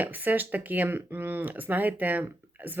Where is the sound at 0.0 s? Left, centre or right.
Right.